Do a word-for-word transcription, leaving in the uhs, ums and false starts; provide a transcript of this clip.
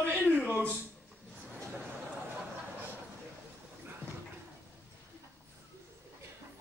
In euro's.